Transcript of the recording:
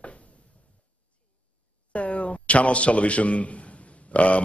So Channels Television.